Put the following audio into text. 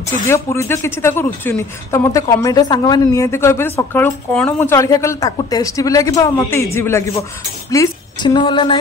ରୁଟି ଦିଅ, ପୁରୀ ଦିଅ, କିଛି ତାକୁ ରୁଚୁନି। ତ ମୋତେ କମେଣ୍ଟରେ ସାଙ୍ଗମାନେ ନିହାତି କହିବେ ଯେ ସକାଳୁ କ'ଣ ମୁଁ ଜଳଖିଆ କଲେ ତାକୁ ଟେଷ୍ଟି ବି ଲାଗିବ ଆଉ ମୋତେ ଇଜି ବି ଲାଗିବ। ପ୍ଲିଜ୍। ଛିନ୍ନ ହେଲା ନାହିଁ।